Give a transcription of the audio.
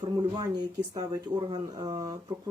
Формулювання, які ставить орган.